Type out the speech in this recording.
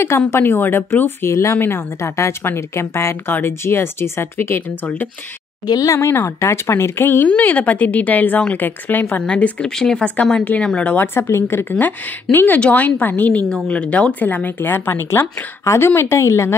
கம்பெனியோட ப்ரூஃப் எல்லாமே நான் வந்துட்டு அட்டாச் பண்ணியிருக்கேன். Pan card, GST சர்டிஃபிகேட்டுன்னு சொல்லிட்டு எல்லாமே நான் அட்டாச் பண்ணியிருக்கேன். இன்னும் இதை பற்றி டீட்டெயில்ஸாக உங்களுக்கு எக்ஸ்பிளைன் பண்ணால் டிஸ்கிரிப்ஷன்லேயே ஃபஸ்ட் கமெண்ட்லேயே நம்மளோட வாட்ஸ்அப் லிங்க் இருக்குங்க. நீங்கள் ஜாயின் பண்ணி நீங்கள் உங்களோட டவுட்ஸ் எல்லாமே கிளியர் பண்ணிக்கலாம். அது மட்டும் இல்லைங்க.